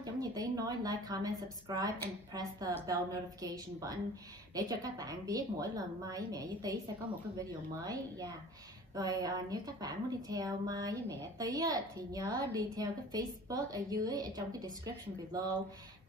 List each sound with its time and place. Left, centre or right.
0.0 s a woman's voice: centre